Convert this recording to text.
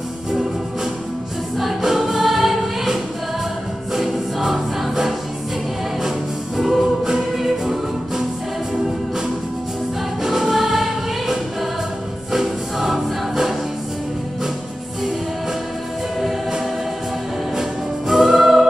Just like the white winged dove sings a song, sounds like she's singing. Ooh, baby, ooh, said ooh. Just like the white winged dove sings a song, sounds like she's singing, singing, singing. Ooh.